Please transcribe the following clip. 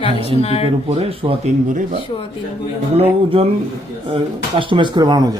এন্টিকের উপরে 3.25 ভরি বা 3.25 ভরি। এগুলো ওজন কাস্টমাইজ করে বানানো যায়।